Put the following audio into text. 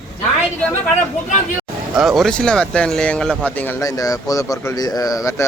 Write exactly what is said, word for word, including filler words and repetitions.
ஞாயிற்றுக்கிழமை கடை பூட்டா. அஹ் ஒரு சில வர்த்தக நிலையங்களில் பார்த்தீங்கன்னா இந்த போதைப் பொருட்கள் வி- அஹ் வர்த்தக.